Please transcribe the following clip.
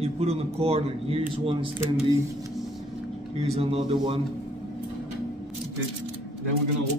You put on the corner. Here's one standee. Here's another one. Okay. Then we're gonna open.